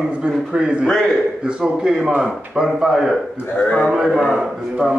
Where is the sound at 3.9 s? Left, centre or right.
Centre.